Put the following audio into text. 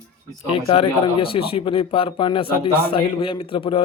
हे कार्यक्रम यशस्वीपणे पार पाडण्यासाठी साहिल भैया मित्र परिवार.